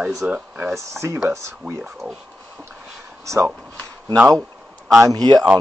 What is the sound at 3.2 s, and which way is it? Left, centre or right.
Speech, right.